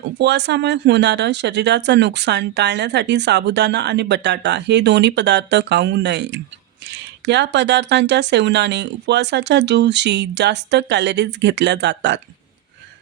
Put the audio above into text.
उपवासामुळे होणारं शरीराचं नुकसान टाळण्यासाठी साबुदाणा आणि बटाटा हे दोन्ही पदार्थ खाऊ नये. या पदार्थांच्या सेवनाने उपवासाच्या दिवशी जास्त कॅलरीज घेतल्या जातात.